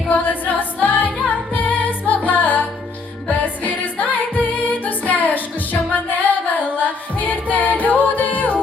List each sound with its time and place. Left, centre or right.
0.1 s music: left
6.7 s a capella: left